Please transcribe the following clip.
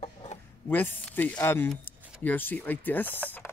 With the, you see it like this.